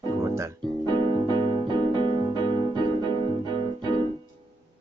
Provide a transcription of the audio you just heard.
Como tal.